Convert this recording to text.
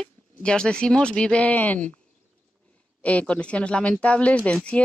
Ya os decimos, viven en condiciones lamentables de encierro.